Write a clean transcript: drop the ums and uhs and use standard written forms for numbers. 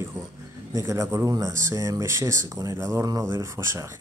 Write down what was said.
De que la columna se embellece con el adorno del follaje.